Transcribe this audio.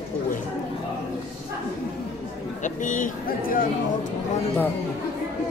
Happy.